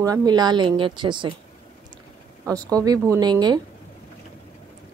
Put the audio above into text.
पूरा मिला लेंगे अच्छे से और उसको भी भूनेंगे।